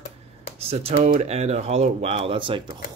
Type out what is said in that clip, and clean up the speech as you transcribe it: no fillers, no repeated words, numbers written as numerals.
Satoad, and a holo. Wow, that's like the